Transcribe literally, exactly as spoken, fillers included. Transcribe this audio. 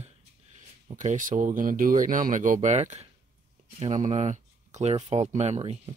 Okay, so what we're gonna do right now, I'm gonna go back and I'm gonna clear fault memory.